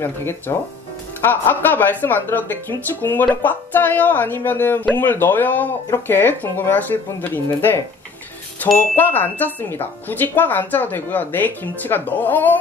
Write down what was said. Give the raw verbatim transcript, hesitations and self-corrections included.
되겠죠? 아, 아까 말씀 안 드렸는데 김치 국물은 꽉 짜요? 아니면은 국물 넣어요? 이렇게 궁금해 하실 분들이 있는데 저 꽉 안 짰습니다. 굳이 꽉 안 짜도 되고요. 내 김치가 너무